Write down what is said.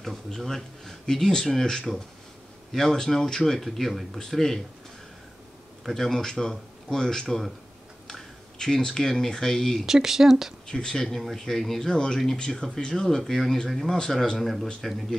Ток вызывать. Единственное, что я вас научу это делать быстрее, потому что кое-что Чинскен Михаи. Чиксент. Чиксентмихайи нельзя, он же не психофизиолог, и он не занимался разными областями.